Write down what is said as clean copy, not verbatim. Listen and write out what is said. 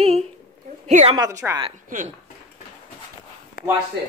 Here, I'm about to try it. Watch this.